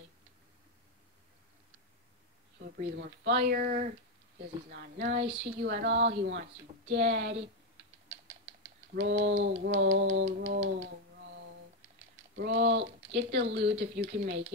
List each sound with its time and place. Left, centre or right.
3.0 s speech: right
4.9 s speech: right
5.6 s speech: right
9.0 s speech: right
9.8 s a sound: right
12.4 s speech: right